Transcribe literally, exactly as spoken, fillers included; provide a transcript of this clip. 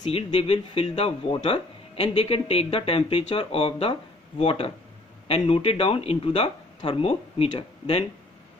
Sealed, they will fill the water and they can take the temperature of the water and note it down into the thermometer. Then.